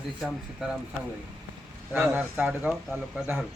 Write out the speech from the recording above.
श्याम सीताराम सांगळे, राहणार चाटगाव, तालुका धारूर.